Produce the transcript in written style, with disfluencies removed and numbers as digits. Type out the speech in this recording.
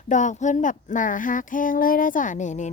ดอกเพิ่นแบบน่าฮักแฮงเลยนะจ้ะ นี่